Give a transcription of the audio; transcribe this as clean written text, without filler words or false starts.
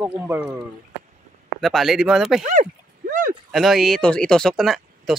Cucumber. Napali, di mo ano, pe? Ano, itusok tana.